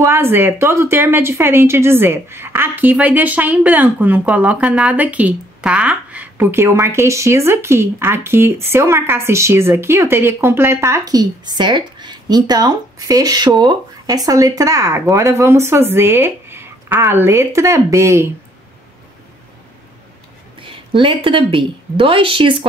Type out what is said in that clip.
A zero. Todo termo é diferente de zero. Aqui vai deixar em branco, não coloca nada aqui, tá? Porque eu marquei X aqui. Aqui, se eu marcasse X aqui, eu teria que completar aqui, certo? Então, fechou essa letra A. Agora, vamos fazer a letra B. Letra B, 2x